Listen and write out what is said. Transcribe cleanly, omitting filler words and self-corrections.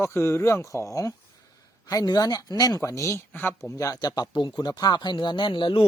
ก็คือเรื่องของ ให้เนื้อเนี่ยแน่นกว่านี้นะครับ ผมจะปรับปรุงคุณภาพให้เนื้อแน่นและลูก